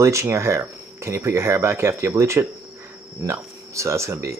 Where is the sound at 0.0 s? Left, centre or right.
Right.